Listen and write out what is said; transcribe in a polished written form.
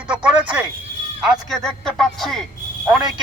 করেছে। আজকে দেখতে পাচ্ছি অনেকে।